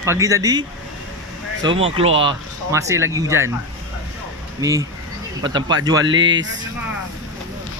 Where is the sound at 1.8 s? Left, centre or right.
Centre.